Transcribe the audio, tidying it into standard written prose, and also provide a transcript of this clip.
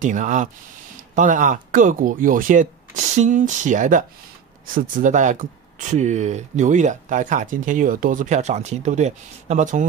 顶了啊。当然啊，个股有些新起来的是值得大家去留意的。大家看，今天又有多只票涨停，对不对？那么从